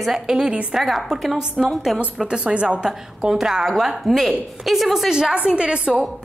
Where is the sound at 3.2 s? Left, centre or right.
Centre.